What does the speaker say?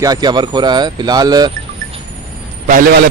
क्या क्या वर्क हो रहा है। फिलहाल पहले वाले।